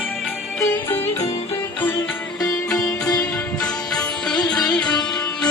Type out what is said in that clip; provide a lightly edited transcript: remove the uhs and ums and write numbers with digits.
(no speech)